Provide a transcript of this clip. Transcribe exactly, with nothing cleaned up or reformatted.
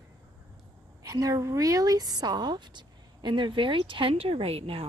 And they're really soft and they're very tender right now.